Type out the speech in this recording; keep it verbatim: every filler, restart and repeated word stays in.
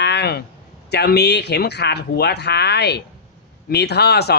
ง จะมีเข็มขัดหัวท้าย มีท่อสอง